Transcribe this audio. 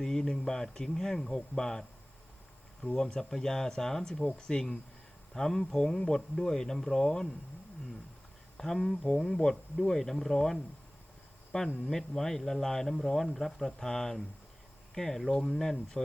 1 บาท ขิงแห้ง 6 บาท รวมสรรพยา 36 สิ่งทำผงบดด้วยน้ำร้อน ทำผงบดด้วยน้ำร้อน ปั้นเม็ดไว้ละลายน้ำร้อนรับประทาน แก้ลมแน่นเฟ้อ